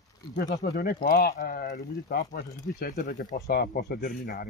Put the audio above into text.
In questa stagione qua l'umidità può essere sufficiente perché possa germinare.